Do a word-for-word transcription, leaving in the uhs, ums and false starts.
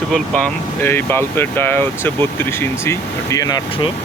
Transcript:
Pump, এই বাল্বের dia হচ্ছে বত্রিশ ইঞ্চি, ডিএন আটশো।